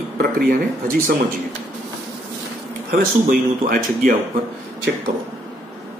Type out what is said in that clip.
પ્રક્રિયાને હજી સમજીએ. હવે શું બન્યું? તો આ જગ્યા ઉપર ચેક કરો.